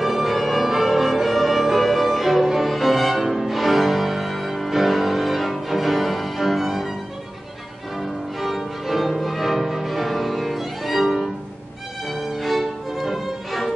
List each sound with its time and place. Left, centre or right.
0.0 s music: centre
8.0 s music: centre